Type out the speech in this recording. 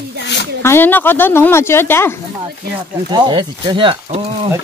Hai nó có tới nóng mà chưa cha. Thế thì chơi.